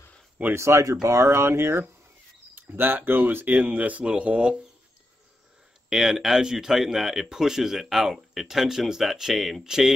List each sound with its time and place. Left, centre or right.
0.6 s speech: right
1.0 s speech: right
2.5 s speech: right
3.5 s speech: right
5.9 s speech: centre